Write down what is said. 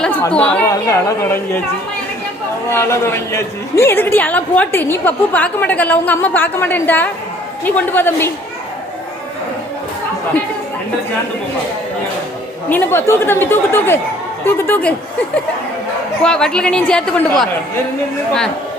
சுத்துவான். அழ தொடங்கியாச்சு, அவ அழ தொடங்கியாச்சு. நீ எதுக்குடி எல்லாம் போட்டு? நீ பப்பு பார்க்க மாட்டேங்கல்ல, உங்க அம்மா பார்க்க மாட்டேன்டா. நீ கொண்டு போ தம்பி. ரெண்டு சேர்ந்து போப்பா. நீ போ, தூக்கு தம்பி, தூக்கு தூக்கு தூக்கு தூக்கு. போ, வட்டலக்கண்ணியும் சேர்த்து கொண்டு போ. ஆ.